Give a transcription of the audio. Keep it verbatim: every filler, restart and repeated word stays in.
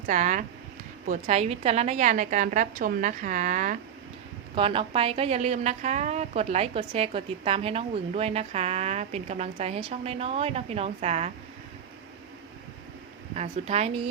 จ๋าโปรดใช้วิจารณญาณในการรับชมนะคะ ก่อนออกไปก็อย่าลืมนะคะ กดไลค์ กดแชร์ กดติดตามให้น้องหวึงด้วยนะคะ เป็นกำลังใจให้ช่องน้อยๆเนาะพี่น้องจ๋า อ่าสุดท้ายนี้